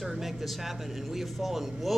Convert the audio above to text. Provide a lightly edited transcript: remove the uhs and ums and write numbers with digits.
And make this happen, and we have fallen woefully.